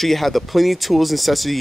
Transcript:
You have the plenty of tools and accessories.